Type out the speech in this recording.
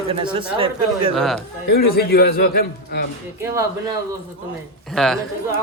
અને સબસ્ક્રાઇબ કરી દેજો. હા. એવડું થઈ ગયું આ જો કેમ આમ. કેવા બનાવો છો તમે? હા. અમે તો જો.